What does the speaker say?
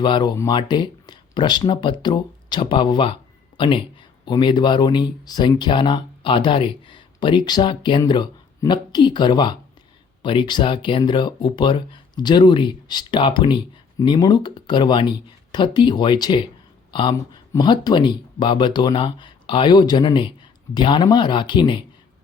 ઉમેદવારો માટે પ્રશ્નપત્રો છપાવવા અને ઉમેદવારોની સંખ્યાના આધારે પરીક્ષા કેન્દ્ર નક્કી કરવા, પરીક્ષા કેન્દ્ર ઉપર જરૂરી સ્ટાફની નિમણૂક કરવાની થતી હોય છે. આમ મહત્ત્વની બાબતોના આયોજનને ધ્યાનમાં રાખીને.